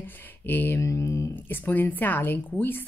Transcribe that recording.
esponenziale in cui